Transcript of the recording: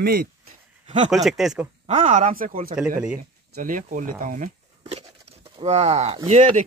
Meet. खोल सकते हैं इसको? हाँ, आराम से खोल सकते हैं। चलिए, खोलिए। चलिए, खोल लेता हूँ मैं। वाह, ये देखिए।